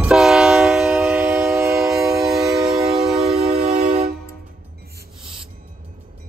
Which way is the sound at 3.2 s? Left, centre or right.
Centre.